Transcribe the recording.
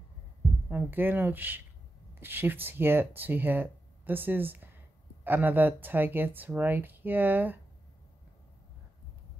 I'm going to shift here to here. This is another target right here.